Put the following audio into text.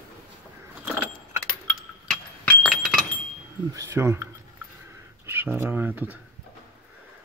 Все шаровая тут.